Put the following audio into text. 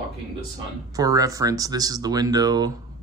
Blocking the sun. For reference, this is the window.